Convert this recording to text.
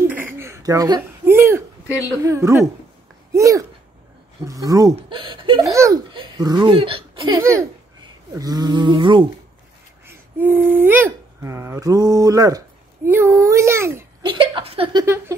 क्या होगा? फिर रू। रू। रू। रू। हाँ, रूलर।